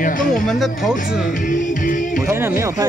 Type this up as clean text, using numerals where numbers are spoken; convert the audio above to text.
跟我们的头子。我现在没有拍。